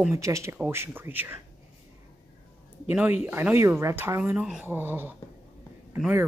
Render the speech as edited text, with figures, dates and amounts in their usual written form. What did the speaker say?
Majestic ocean creature. You know, I know you're a reptile and all. Oh, I know you're.